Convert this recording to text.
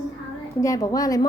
คุณยายบอกว่าอะไร